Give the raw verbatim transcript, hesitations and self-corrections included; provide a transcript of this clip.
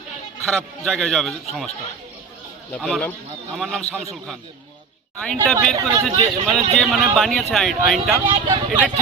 খারাপ জায়গায় যাবে সমাজটা। আমার আমার নাম শামসুল খান। আইনটা বের করেছে যে মানে যে মানে বানিয়েছে আইন আইনটা এটা।